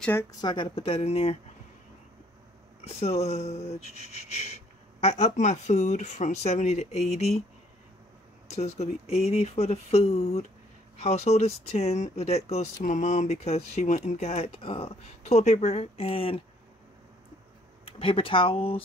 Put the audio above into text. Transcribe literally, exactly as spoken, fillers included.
Check, so I gotta put that in there. So uh, I upped my food from seventy to eighty. So it's gonna be eighty for the food. Household is ten, but that goes to my mom because she went and got uh, toilet paper and paper towels.